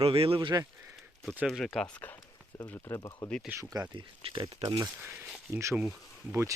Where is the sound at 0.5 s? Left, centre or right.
Right.